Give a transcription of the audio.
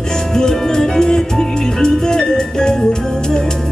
But not yet.